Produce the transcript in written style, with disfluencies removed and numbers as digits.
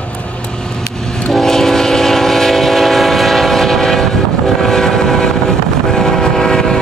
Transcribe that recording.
(no speech)